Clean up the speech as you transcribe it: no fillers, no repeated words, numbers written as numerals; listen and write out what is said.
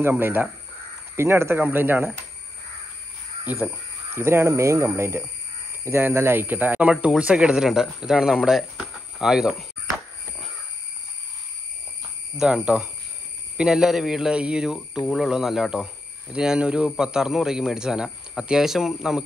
കംപ്ലൈൻറ്റാണ്. പിന്നെ അടുത്ത കംപ്ലൈൻറ്റാണ് ഇവനാണ് മെയിൻ കംപ്ലൈൻറ്റ്. ഇത് ഞാൻ എന്തായാലും അയക്കട്ടെ. നമ്മൾ ടൂൾസൊക്കെ എടുത്തിട്ടുണ്ട്. ഇതാണ് നമ്മുടെ ആയുധം, ഇതാണ് കേട്ടോ. പിന്നെ എല്ലാവരും വീട്ടിൽ ഈ ഒരു ടൂളുള്ളത് നല്ല കേട്ടോ. ഇത് ഞാനൊരു 100-600 രൂപയ്ക്ക് മേടിച്ചതാണ്. അത്യാവശ്യം നമുക്ക്.